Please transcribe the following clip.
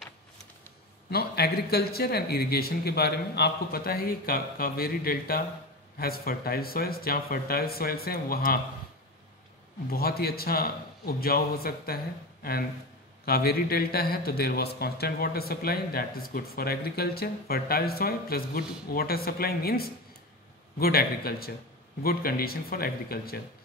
Now agriculture and irrigation के बारे में आपको पता है कि Kaveri delta has fertile soils, जहाँ फर्टाइल सॉइल्स हैं वहाँ बहुत ही अच्छा उपजाऊ हो सकता है। एंड कावेरी डेल्टा है तो there was constant water supply, that is good for agriculture. Fertile soil plus good water supply means good agriculture, good condition for agriculture.